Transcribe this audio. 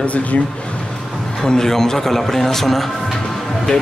Del gym. Bueno, llegamos acá a la plena zona de